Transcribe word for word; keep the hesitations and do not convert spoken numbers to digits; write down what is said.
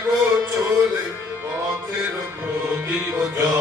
গো চলে পথের প্রদীপ।